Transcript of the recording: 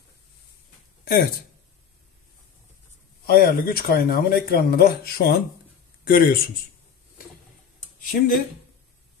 Evet. Ayarlı güç kaynağımın ekranını da şu an görüyorsunuz. Şimdi